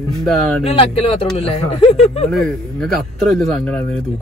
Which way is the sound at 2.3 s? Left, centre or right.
Centre.